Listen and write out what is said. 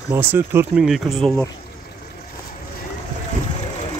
Баасы 4200 доллар.